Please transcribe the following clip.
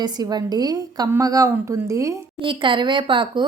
చేసి ఇవ్వండి, కమ్మగా ఉంటుంది. ఈ కరివేపాకు.